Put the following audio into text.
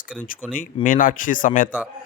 పురస్కరించుకుని మీనాక్షి సమేత.